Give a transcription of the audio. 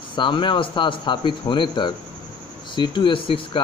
साम्यावस्था स्थापित होने तक C2H6 का